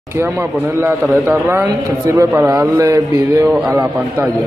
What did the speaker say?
Aquí vamos a poner la tarjeta RAM que sirve para darle video a la pantalla.